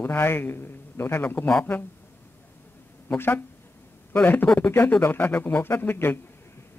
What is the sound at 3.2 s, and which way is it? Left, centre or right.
A man's voice, left.